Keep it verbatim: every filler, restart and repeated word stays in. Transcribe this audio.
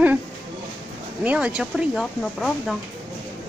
Мелочь, а приятно, правда?